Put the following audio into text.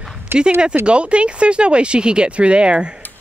Do you think that's a goat thinks? There's no way she could get through there.